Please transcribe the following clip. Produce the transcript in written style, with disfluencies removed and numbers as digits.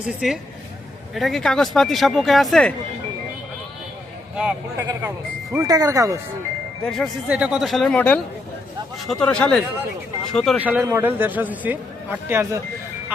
CC. এটা কি কাগজপাতি সব ওকে আছে? হ্যাঁ, ফুল টাকার কাগজ। ফুল টাকার কাগজ। 150 সিসি। এটা কত সালের মডেল? 17 সালের। 17 সালের মডেল, 150 সিসি, 8টি।